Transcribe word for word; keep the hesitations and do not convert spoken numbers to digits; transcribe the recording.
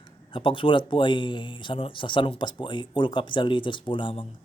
Sa pagsulat po ay sa, sa Salonpas po ay all capital letters po lamang.